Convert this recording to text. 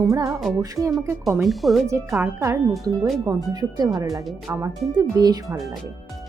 তোমরা অবশ্যই আমাকে কমেন্ট করো যে কার কার নতুন বইয়ের গন্ধ শুকতে ভালো লাগে। আমার কিন্তু বেশ ভালো লাগে।